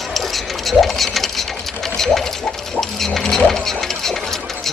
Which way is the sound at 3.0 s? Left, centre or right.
Centre.